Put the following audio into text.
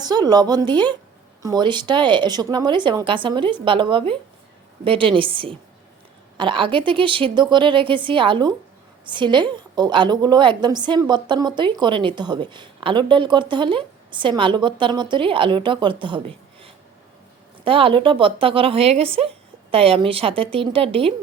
লবণ দিয়ে মরিচটা, শুকনা মরিচ এবং কাঁচামরিচ ভালোভাবে বেটে নিচ্ছি। আর আগে থেকে সিদ্ধ করে রেখেছি আলু ছিলে, ও আলুগুলো একদম সেম ভর্তার মতোই করে নিতে হবে। আলুর ডাল করতে হলে সেম আলু ভর্তার মতোই আলুটা করতে হবে। তাই আলুটা ভর্তা করা হয়ে গেছে। তাই আমি সাথে 3টা ডিম।